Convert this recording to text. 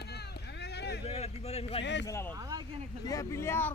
Player.